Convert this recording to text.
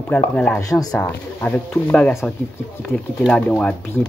Pral pran lajan sa a, avèk tout bagay sa yo ki te ladan an byen.